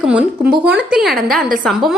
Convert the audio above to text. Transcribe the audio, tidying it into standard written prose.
முன் கும்பகோணத்தில் நடந்த அந்த சம்பவம்.